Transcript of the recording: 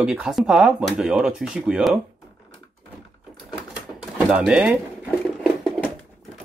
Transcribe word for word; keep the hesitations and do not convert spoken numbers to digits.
여기 가슴팍 먼저 열어주시고요. 그 다음에